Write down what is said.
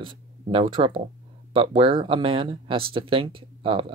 No trouble. But where a man has to think of